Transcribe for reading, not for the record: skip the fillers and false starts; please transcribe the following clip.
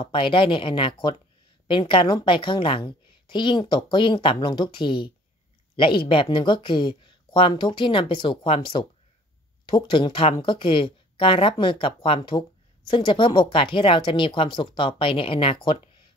ไปได้ในอนาคต เป็นการล้มไปข้างหลังที่ยิ่งตกก็ยิ่งต่ำลงทุกที และอีกแบบหนึ่งก็คือ ความทุกข์ที่นำไปสู่ความสุข ทุกข์ถึงธรรมก็คือการรับมือกับความทุกข์ ซึ่งจะเพิ่มโอกาสที่เราจะมีความสุขต่อไปในอนาคต